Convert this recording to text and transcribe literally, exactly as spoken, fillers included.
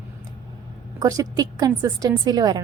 കുറച്ച് തിക്ക് കൺസിസ്റ്റൻസിയിൽ വരണം.